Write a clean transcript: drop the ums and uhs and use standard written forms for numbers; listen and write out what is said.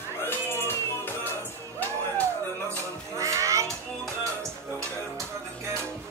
Mais uma luta, não é nada, nossa vida só não muda. Eu quero nada, quero.